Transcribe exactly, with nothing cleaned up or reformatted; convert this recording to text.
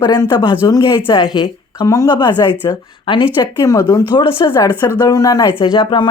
पर्यंत भाजून घ्यायचं आहे. खमंग भाजायचं आणि चक्कीमधून थोडंसं जाडसर दळून आणायचं, ज्याप्रमाणे.